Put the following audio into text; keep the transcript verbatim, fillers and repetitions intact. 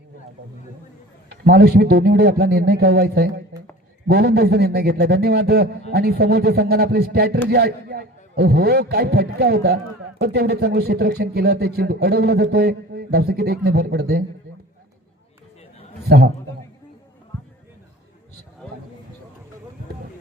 महालक्ष्मी दोन्ही आपला निर्णय कळवायचा आहे. गोलंदाजीचा निर्णय घेतलाय, धन्यवाद. आणि समोरच्या संघाने आपली स्ट्रॅटर्जी, हो काय फटका होता, पण तेवढे चांगलं क्षेत्ररक्षण केलं. ते चेंडू अडवला जातोय. धावसंख्येत एक ने भर पडते, सहा.